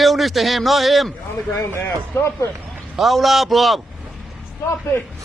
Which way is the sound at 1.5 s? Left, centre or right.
Left.